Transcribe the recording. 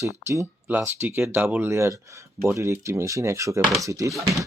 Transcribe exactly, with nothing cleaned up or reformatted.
একটি প্লাস্টিকের double layer বডির একটি মেশিন, একশো ক্যাপাসিটির।